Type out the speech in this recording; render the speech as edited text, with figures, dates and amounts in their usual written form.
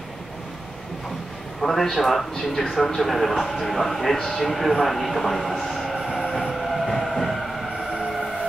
この電車は新宿3丁目を出ます。次は明治神宮前に停まります。